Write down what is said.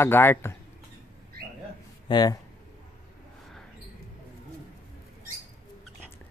Lagarta. Ah, é? É.